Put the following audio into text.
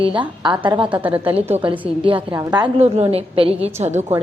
లీలా ఆ తర్వాత తన తల్లితో కలిసి ఇండియాకి రావడం, బెంగళూరులోనే పెరిగి చదువుకోవడం.